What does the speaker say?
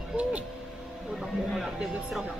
អូយបងប្អូន គុយទាវវាស្រស់។